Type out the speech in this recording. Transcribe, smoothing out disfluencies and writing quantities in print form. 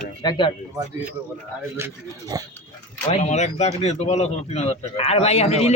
আমার এক দাগ নিয়ে তো ভালো ছিল 3000 টাকা। আর ভাই আপনি।